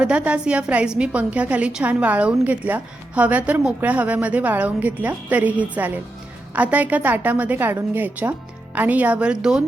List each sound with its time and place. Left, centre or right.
0.0 s a woman's voice: centre